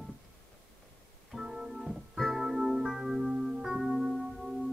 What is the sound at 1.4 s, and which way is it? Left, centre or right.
Keyboard, centre.